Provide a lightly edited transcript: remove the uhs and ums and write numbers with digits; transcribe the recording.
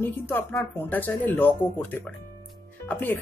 কিন্তু আপনার ফোনটা চাইলে লকও করতে পারেন। আপনি।